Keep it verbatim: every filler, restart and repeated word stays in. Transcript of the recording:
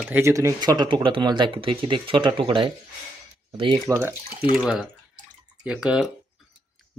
आता ह्याच्यातून एक छोटा तुकडा तुम्हाला दाखवतो. ह्याच्यात एक छोटा तुकडा आहे. आता एक बघा, ही बघा एक.